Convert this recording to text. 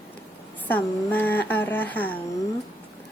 Sammā arahaṃ.